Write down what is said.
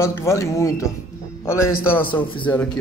Que vale muito, ó. Olha a restauração que fizeram aqui.